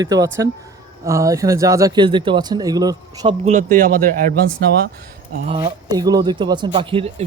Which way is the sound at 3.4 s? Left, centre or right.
Right.